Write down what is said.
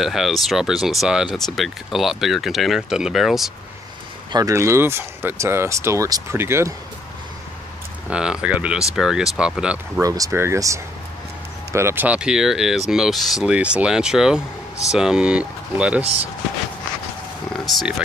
It has strawberries on the side. It's a lot bigger container than the barrels. Hard to remove, but still works pretty good. I got a bit of asparagus popping up, rogue asparagus. But up top here is mostly cilantro, some lettuce. Let's see if I